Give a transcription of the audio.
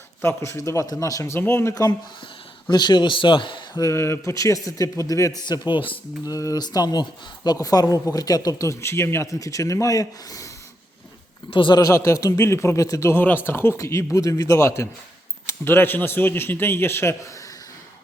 Також віддавати нашим замовникам. Лишилося почистити, подивитися по стану лакофарбового покриття, тобто чи є вм'ятинки, чи немає. Позаражати автомобілі, пробити договора страховки і будемо віддавати. До речі, на сьогоднішній день є ще.